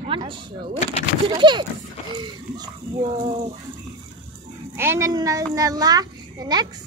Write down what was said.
I want to show it to the kids. Whoa. And then the next.